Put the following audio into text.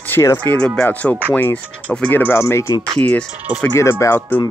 Shit, don't forget about your queens. Don't forget about making kids. Don't forget about them.